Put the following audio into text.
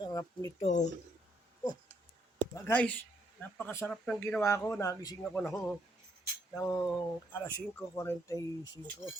Sarap nito. Oh, guys, napakasarap ng ginawa ko. Nagising ako ng alas 5:45.